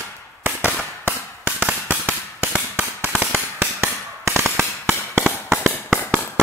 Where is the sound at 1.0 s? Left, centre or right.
Right.